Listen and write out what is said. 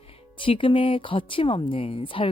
지금의 거침없는